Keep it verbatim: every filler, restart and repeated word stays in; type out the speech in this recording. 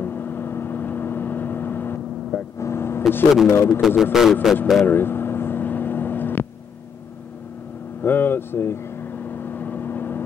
It shouldn't though, because they're fairly fresh batteries. Well, let's see.